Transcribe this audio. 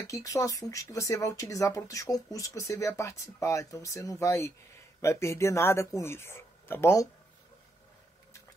Aqui que são assuntos que você vai utilizar para outros concursos que você vier participar. Então você não vai perder nada com isso, tá bom?